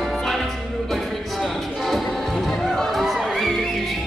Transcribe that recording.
Fly Me to the Moon by Frank Sinatra. Sorry for the confusion.